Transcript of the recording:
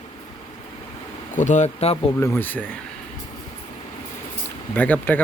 কোথাও একটা প্রবলেম হয়েছে, ব্যাকআপ ট্যাকআপ।